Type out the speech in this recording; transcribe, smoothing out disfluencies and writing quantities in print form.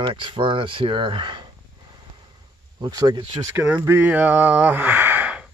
Furnace here. Looks like it's just gonna be